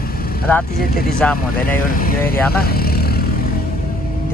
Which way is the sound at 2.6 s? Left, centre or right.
Left.